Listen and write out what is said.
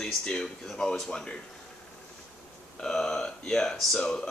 Please do, because I've always wondered. Yeah, so.